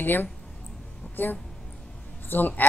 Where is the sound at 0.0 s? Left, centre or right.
Left.